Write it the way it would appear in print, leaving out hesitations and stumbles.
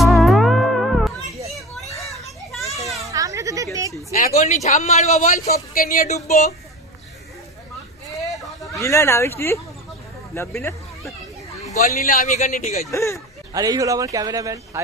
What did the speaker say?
আমরা তোদের দেখছি। এখনই ঝাঁপ মারবো বল, সবকে নিয়ে ডুববো। নিলে নামিস নি? নামবি না? বল নিলে আমি এখানে ঠিক আছি। আর এই হলো আমার ক্যামেরাম্যান।